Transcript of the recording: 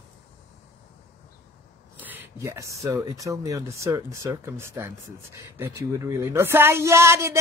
Yes, so it's only under certain circumstances that you would really know.